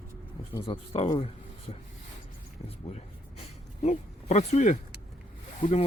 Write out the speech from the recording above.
Ось назад вставили, все. В зборі. Ну, працює. Будемо.